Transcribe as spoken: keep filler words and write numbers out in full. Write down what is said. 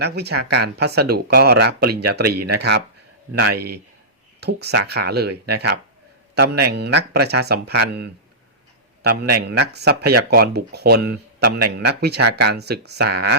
นักวิชาการพัสดุก็รับปริญญาตรีนะครับ ใน ทุกสาขาเลยนะครับตำแหน่งนักประชาสัมพันธ์ ตำแหน่งนักทรัพยากรบุคคล ตำแหน่งนักวิชาการศึกษา